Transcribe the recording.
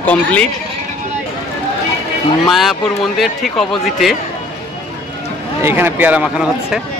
Complete. Mayapur মন্দিরের ঠিক অপোজিটে এখানে পেয়ারা মাখানো হচ্ছে।